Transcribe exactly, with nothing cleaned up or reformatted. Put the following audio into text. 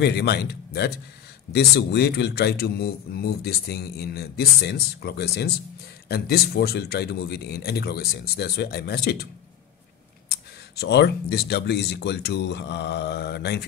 Me remind that this weight will try to move, move this thing in this sense, clockwise sense, and this force will try to move it in anti-clockwise sense. That's why I matched it. So or this W is equal to uh, nine.